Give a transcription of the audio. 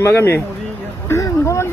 मा गामि?